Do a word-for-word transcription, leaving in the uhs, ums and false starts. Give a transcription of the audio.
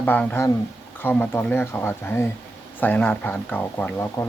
บางท่านเข้ามาตอนแรกเขาอาจจะให้ใส่รหัสผ่านเก่าก่อนแล้วก็